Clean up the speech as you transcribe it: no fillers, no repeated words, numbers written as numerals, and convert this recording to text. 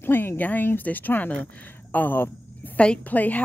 Playing games, that's trying to fake play.